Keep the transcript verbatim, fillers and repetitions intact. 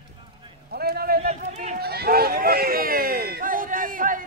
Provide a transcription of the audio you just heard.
Alena, Alena,